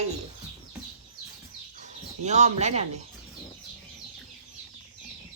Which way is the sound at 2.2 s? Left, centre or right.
Right.